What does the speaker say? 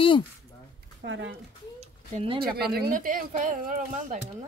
Para tenerla para no tienen fe, no lo mandan a nada.